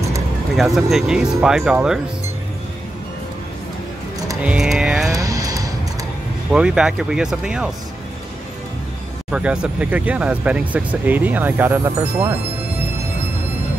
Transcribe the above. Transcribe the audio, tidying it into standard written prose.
We got some piggies, $5. And we'll be back if we get something else. Progressive pick again. I was betting 6 to 80 and I got it on the first one.